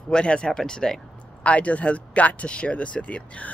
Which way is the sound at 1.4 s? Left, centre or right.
Left.